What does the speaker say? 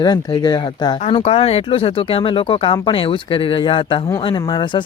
હેરાન થઈ ગયા હતા. આનું કારણ એટલું જ હતું કે અમે લોકો કામ પણ એવું જ કરી રહ્યા હતા. હું અને મારા.